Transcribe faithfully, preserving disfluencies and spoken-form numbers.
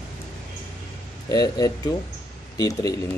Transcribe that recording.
A two T three link.